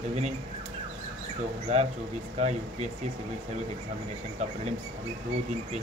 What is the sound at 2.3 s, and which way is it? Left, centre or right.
Speech, right.